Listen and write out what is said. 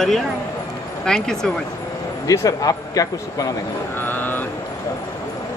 Thank you so much. Ji sir, आप क्या कुछ बना देंगे?